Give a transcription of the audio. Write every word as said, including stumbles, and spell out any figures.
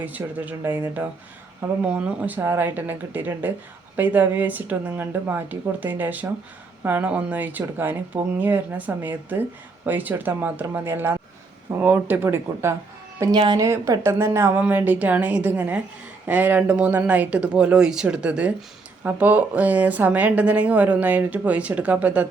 ഒഴിച്ചു കൊടുത്തിട്ടുണ്ടായിരുന്നു കേട്ടോ. അപ്പോൾ മൂന്നും ഉഷാറായിട്ട് തന്നെ കിട്ടിയിട്ടുണ്ട്. അപ്പോൾ ഈ തവി വെച്ചിട്ടൊന്നും കണ്ട് മാറ്റി കൊടുത്തതിന് ശേഷം വേണം ഒന്ന് ഒഴിച്ചു കൊടുക്കാൻ. പൊങ്ങി വരുന്ന സമയത്ത് ഒഴിച്ചു കൊടുത്താൽ മാത്രം മതി, അല്ല ഒട്ടിപ്പൊടിക്കൂട്ടാ. അപ്പം ഞാൻ പെട്ടെന്ന് തന്നെ ആവാൻ വേണ്ടിയിട്ടാണ് ഇതിങ്ങനെ രണ്ട് മൂന്നെണ്ണമായിട്ട് ഇതുപോലെ ഒഴിച്ചെടുത്തത്. അപ്പോൾ സമയം ഉണ്ടെന്നുണ്ടെങ്കിൽ ഓരോന്നായിട്ട് ഒഴിച്ചെടുക്കാം. അപ്പോൾ ഇത്.